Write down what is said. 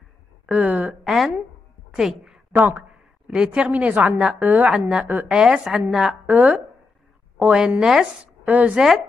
E N T. Donc les terminaisons عندنا E, عندنا ES, عندنا E, ONS, EZ.